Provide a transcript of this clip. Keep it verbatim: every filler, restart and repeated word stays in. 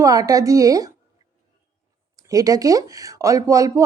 আটা দিয়ে এটাকে অল্প অল্প।